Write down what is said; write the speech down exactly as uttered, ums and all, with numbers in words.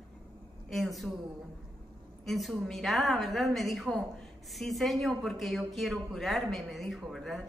En su, en su mirada, ¿verdad? Me dijo: "Sí, señor, porque yo quiero curarme", me dijo, ¿verdad?